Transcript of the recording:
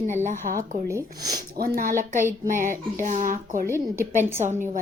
ಎಲ್ಲ ಹಾಕ್ಕೊಳ್ಳಿ. ಒಂದು ನಾಲ್ಕೈದು ಹಾಕ್ಕೊಳ್ಳಿ, depends on your.